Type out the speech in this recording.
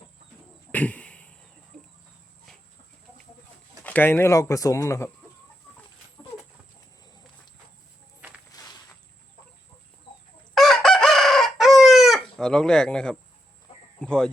ไก่ในล็อกผสมนะครับ ล็อกแรกนะครับ พอ